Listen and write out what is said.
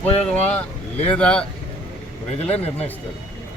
ఉపయోగమా లేదా ప్రజలే నిర్ణయిస్తారు.